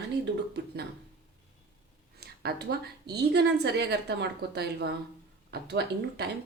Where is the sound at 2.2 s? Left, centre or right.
Right.